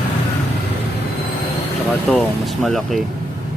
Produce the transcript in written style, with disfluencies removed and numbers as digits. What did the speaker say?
Tsaka to, mas malaki.